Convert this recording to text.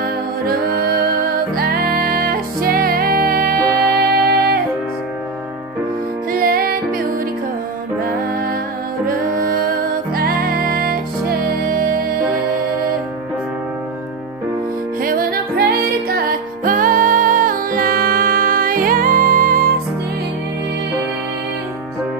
Out of ashes, let beauty come out of ashes. And when I pray to God, all I ask is.